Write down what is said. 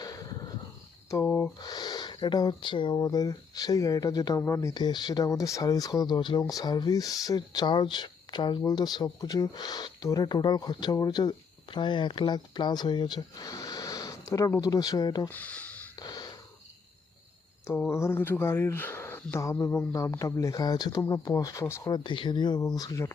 তো এটা হচ্ছে আমাদের সেই গাড়িটা যেটা আমরা নিতে এসেছি, সেটা আমাদের সার্ভিস করতে দেওয়া ছিল এবং সার্ভিসের চার্জ বলতে সব কিছু ধরে টোটাল খরচা পড়েছে প্রায় 1 লাখ প্লাস হয়ে গেছে। তো এটা নতুন এসেছে গাড়িটা। তো এখানে কিছু গাড়ির দাম এবং নাম টাম লেখা আছে, তোমরা পজ পজ করে দেখে নিও এবং স্ক্রিনশট।